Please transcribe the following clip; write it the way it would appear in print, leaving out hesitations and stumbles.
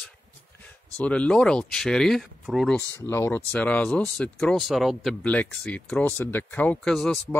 So the laurel cherry, Prunus laurocerasus, it grows around the Black Sea. It grows in the Caucasus